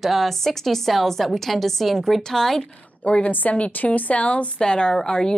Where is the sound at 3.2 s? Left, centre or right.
Left.